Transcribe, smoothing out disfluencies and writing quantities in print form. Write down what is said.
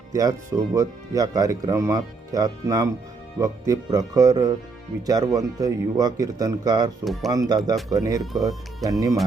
त्याचसोबत या कार्यक्रमात ख्यातनाम वक्ते, प्रखर विचारवंत, युवा कीर्तनकार सोपानदादा कनेरकर यांनी.